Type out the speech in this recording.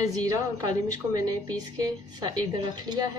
ज़ीरा और काली मिर्च को मैंने पीस के इधर रख लिया है।